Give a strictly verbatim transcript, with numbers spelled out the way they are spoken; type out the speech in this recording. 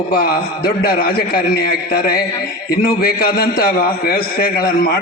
ಒಬ್ಬ ದೊಡ್ಡ ರಾಜಕಾರಣಿ ಆಗ್ತಾರೆ. ಇನ್ನೂ ಬೇಕಾದಂಥ ವ್ಯವಸ್ಥೆಗಳನ್ನು ಮಾಡಿ.